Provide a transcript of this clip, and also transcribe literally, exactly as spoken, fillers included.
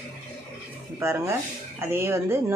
பாருங்கள், அதே வந்து இன்னும்.